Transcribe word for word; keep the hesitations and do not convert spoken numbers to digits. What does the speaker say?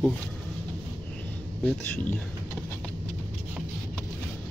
Větší.